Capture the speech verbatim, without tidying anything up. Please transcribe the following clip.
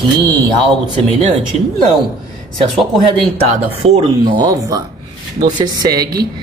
Algo semelhante? Não. Se a sua correia dentada for nova, você segue.